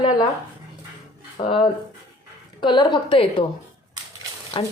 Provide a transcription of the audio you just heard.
आपल्याला कलर फक्त येतो आणि.